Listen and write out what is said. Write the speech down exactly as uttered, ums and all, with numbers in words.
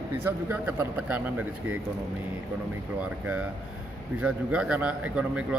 Bisa juga ketertekanan dari segi ekonomi, ekonomi keluarga. Bisa juga karena ekonomi keluarga.